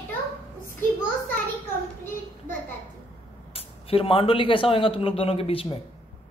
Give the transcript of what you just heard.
तो उसकी बहुत सारी कंप्लीट बताती हूँ। फिर मांडोली कैसा होएगा तुम लोग दोनों के बीच में?